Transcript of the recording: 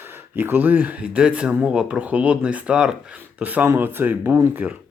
І коли йдеться мова про холодний старт, то саме оцей бункер.